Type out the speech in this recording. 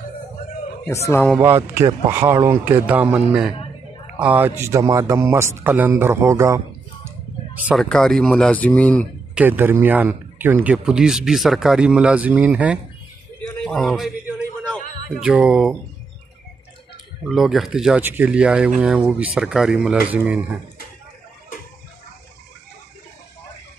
इस्लामाबाद के पहाड़ों के दामन में आज दमादम मस्त कलंदर होगा सरकारी मुलाजिमीन के दरमियान, क्योंकि पुलिस भी सरकारी मुलाजिमीन है और जो लोग एहतजाज के लिए आए हुए हैं वो भी सरकारी मुलाजिमीन हैं।